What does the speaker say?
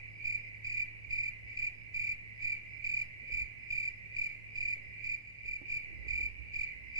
(no speech)